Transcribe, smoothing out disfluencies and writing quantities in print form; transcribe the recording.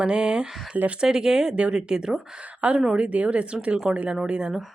ಮನೆ ಲೆಫ್ಟ್ ಸೈಡಿಗೆ ದೇವ್ರು ಇಟ್ಟಿದ್ರು. ಆದರೂ ನೋಡಿ ದೇವ್ರ ಹೆಸ್ರು ತಿಳ್ಕೊಂಡಿಲ್ಲ ನೋಡಿ ನಾನು.